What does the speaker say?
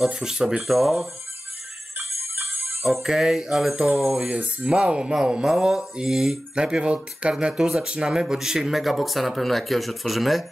Otwórz sobie to. Ok, ale to jest mało, mało, mało. I najpierw od karnetu zaczynamy, bo dzisiaj megaboxa na pewno jakiegoś otworzymy.